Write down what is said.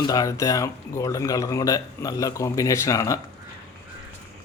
താഴത്തെ ആ ഗോൾഡൻ കളറും കൂടെ നല്ല കോമ്പിനേഷനാണ്.